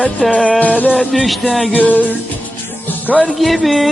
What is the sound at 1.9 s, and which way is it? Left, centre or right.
Music, left.